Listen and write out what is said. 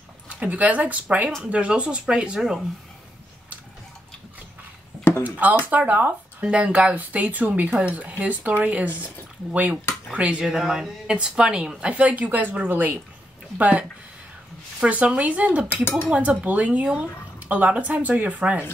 If you guys like Sprite, there's also Sprite Zero. I'll start off, and then guys, stay tuned because his story is way crazier than mine. It's funny. I feel like you guys would relate, but for some reason, the people who end up bullying you a lot of times are your friends.